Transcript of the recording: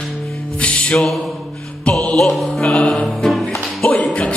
Все плохо. Ой, как.